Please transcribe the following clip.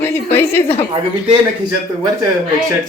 पैसे जा. अगं, मी ते ना खिशात वरच्या शर्ट.